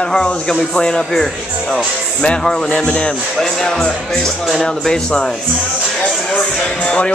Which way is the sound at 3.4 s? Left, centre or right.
Centre.